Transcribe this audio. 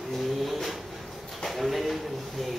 วันนี้ เราเล่นเพลง